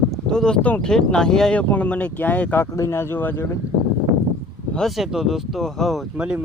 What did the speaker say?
તો દોસ્તો, હું ઠેઠ નાહી આવ્યો પણ મને ક્યાંય કાકડી ના જોવા જડે. હશે તો દોસ્તો, હવ મળી.